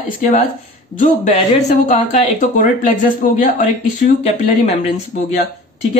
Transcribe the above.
इसके बाद जो बैरियर्स है वो कहाँ का है, एक तो कोरोइड प्लेक्सस पे हो गया और एक tissue capillary membranes पे हो गया, ठीक है।